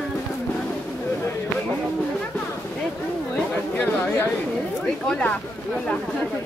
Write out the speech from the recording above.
La izquierda, ahí, ahí. Hola, hola.